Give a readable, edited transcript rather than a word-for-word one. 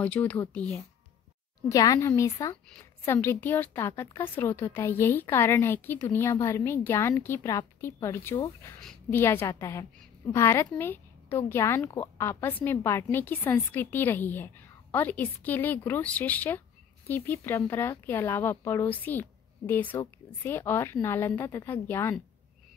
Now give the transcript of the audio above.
मौजूद होती है। ज्ञान हमेशा समृद्धि और ताकत का स्रोत होता है। यही कारण है कि दुनिया भर में ज्ञान की प्राप्ति पर जोर दिया जाता है। भारत में तो ज्ञान को आपस में बांटने की संस्कृति रही है और इसके लिए गुरु शिष्य की भी परंपरा के अलावा पड़ोसी देशों से और नालंदा तथा ज्ञान।